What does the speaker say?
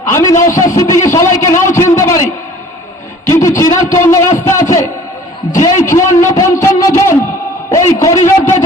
আমি নওশাদ সিদ্দিকী সবাইকে নাও চিনতে পারি, কিন্তু চিনার তো অন্য রাস্তা আছে। যেই 54-55 জন ওই করিডোর।